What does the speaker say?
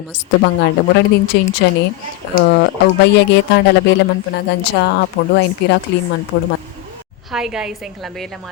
ಮಸ್ತ್ ಬಂಗಾಂಡ್ ಮುರಣಿದಿಂಚ ಇಂಚನೆ ಅವು ಬಯ್ಯಗೆ ಏತಾಂಡಲ ಬೇಲೆ ಮನ್ಪುನಗ ಅಂಚ ಆಪುಂಡು, ಐನ್ ಪಿರ ಕ್ಲೀನ್ ಮನ್ಪೊಡು. ಹಾಯ್ ಗಾಯ್ಸ್, ಎಂಕಲ್ನ ಬೇಲೆ.